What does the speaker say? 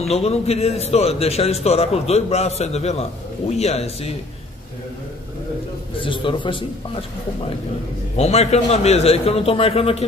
Douglas não queria deixar ele estourar com os dois braços ainda, vê lá. Uia, esse estouro foi simpático com o Mike. Vão marcando na mesa aí que eu não tô marcando aqui.